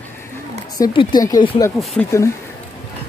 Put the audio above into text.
Sempre tem aquele filé com frita, né?